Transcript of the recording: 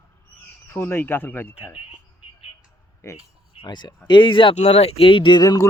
ফুল এই গাছের গায়ে দিতে হবে। এই। আচ্ছা, এই যে আপনারা এই ড্রেনগুলো।